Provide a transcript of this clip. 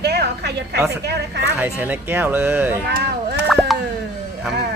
แก้วเอาไข่หยดไข่ใส่แก้วเลยค่ะ เอาไข่ใส่ในแก้วเลย เบาๆเออ ทำ